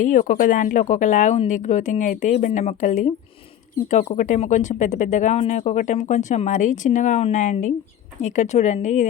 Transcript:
ఒక్కొక్క దాంట్లో ఒక్కొక్కలాగా ఉంది గ్రోతింగ్ అయితే బెండ మొక్కలది. ఇంకా ఒక్కొక్కటేమో కొంచెం పెద్ద పెద్దగా ఉన్నాయి, ఒక్కొక్కటేమో కొంచెం మరీ చిన్నగా ఉన్నాయండి. ఇక్కడ చూడండి, ఇది.